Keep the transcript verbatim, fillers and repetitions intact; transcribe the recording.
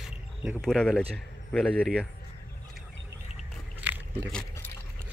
देखो पूरा विलेज है, विलेज एरिया देखो।